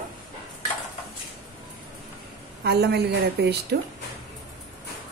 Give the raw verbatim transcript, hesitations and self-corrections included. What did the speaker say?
అల్లం వెల్లిగడ్డ పేస్టు.